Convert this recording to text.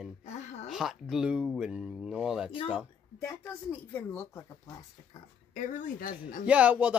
And hot glue and all that stuff. That doesn't even look like a plastic cup. It really doesn't. Yeah, well, the